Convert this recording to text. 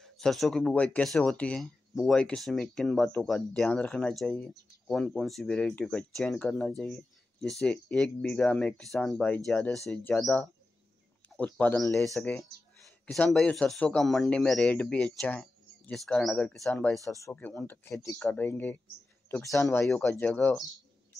सरसों की बुआई कैसे होती है, बुआई के समय किन बातों का ध्यान रखना चाहिए, कौन कौन सी वैरायटी का चयन करना चाहिए जिससे एक बीघा में किसान भाई ज़्यादा से ज़्यादा उत्पादन ले सके। किसान भाइयों, सरसों का मंडी में रेट भी अच्छा है, जिस कारण अगर किसान भाई सरसों की उन्नत खेती करेंगे तो किसान भाइयों का जगह।